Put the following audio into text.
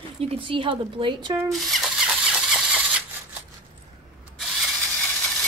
You can see how the blade turns.